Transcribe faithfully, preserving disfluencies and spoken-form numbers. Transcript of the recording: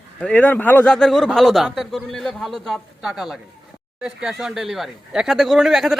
এ ধরনের ভালো জাতের গরু ভালো দাম। জাতের গরু নিলে ভালো জাত টাকা লাগে, cash on delivery. এক হাতে গরু নেবে, এক হাতে।